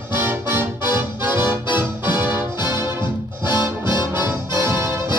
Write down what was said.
(no speech)